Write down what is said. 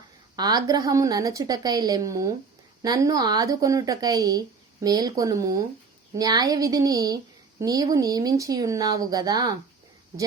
ఆగ్రహము ననచుటకై లెమ్ము, నన్ను ఆదుకొనుటకై మేల్కొనుము. న్యాయవిధిని నీవు నియమించియున్నావు గదా.